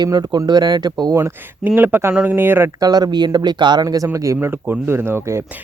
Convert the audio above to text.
ഗെയിമിലോട്ട് കൊണ്ടുവരാനായിട്ട് പോവുകയാണ്. നിങ്ങളിപ്പോൾ കണ്ടുകൊണ്ടിരിക്കുന്ന ഈ red colour BMW കാറാണ് ഗൈസ് നമ്മൾ ഗെയിമിലോട്ട് കൊണ്ടുവരുന്നത്. ഓക്കെ.